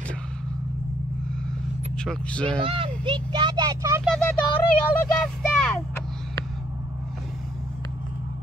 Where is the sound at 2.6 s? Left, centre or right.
Right.